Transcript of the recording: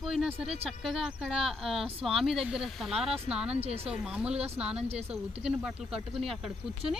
పోయినా సరే చక్కగా అక్కడ స్వామి దగ్గర తలారా స్నానం చేసో, మామూలుగా స్నానం చేసో, ఉతికిన బట్టలు కట్టుకుని అక్కడ కూర్చుని.